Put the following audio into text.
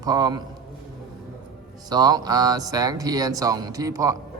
พร้อม สองแสงเทียนส่องที่เพาะ